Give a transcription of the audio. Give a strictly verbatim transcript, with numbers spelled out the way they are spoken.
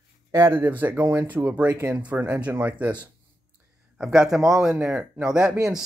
additives that go into a break-in for an engine like this. I've got them all in there. Now that being